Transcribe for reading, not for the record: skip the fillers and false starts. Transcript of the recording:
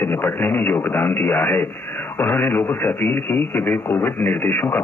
निपटने में योगदान दिया है। उन्होंने लोगों से अपील की कि वे कोविड निर्देशों का।